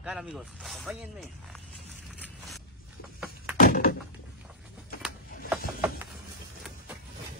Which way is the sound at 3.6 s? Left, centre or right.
Left.